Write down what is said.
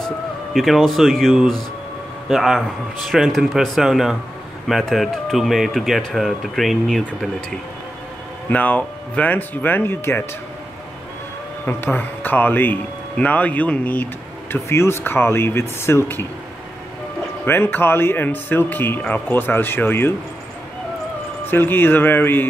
You can also use strengthen persona method to get her the drain nuke ability. Now when you get Kali, now you need to fuse Kali with Silky. When Kali and Silky, of course I'll show you. Silky is a very